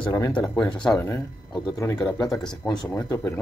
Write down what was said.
Las herramientas las pueden, ya saben, ¿eh? Autotrónica La Plata, que es sponsor nuestro, pero no.